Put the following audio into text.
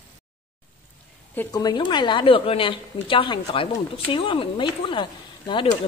Thịt của mình lúc này là được rồi nè, mình cho hành tỏi vô một chút xíu, mình mấy phút là nó được rồi.